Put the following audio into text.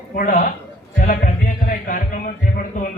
కూడా చాలా పెద్ద ఎత్తున ఈ కార్యక్రమం చేపడుతూ ఉన్నారు.